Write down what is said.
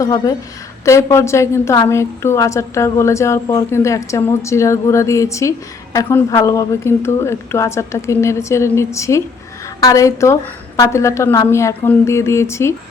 হবে। তো এই পর্যায়ে কিন্তু আমি একটু আচারটা গলে যাওয়ার পর কিন্তু 1 চামচ জিরার গুঁড়া দিয়েছি। এখন ভালোভাবে কিন্তু একটু আচারটাকে নেড়ে চেড়ে নিচ্ছি। আর এই তো পাতিলাটা নামিয়ে এখন দিয়ে দিয়েছি।